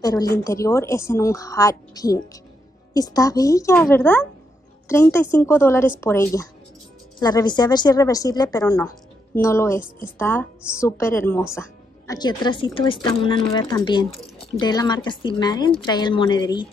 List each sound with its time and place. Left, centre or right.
0.0 s a woman's voice: centre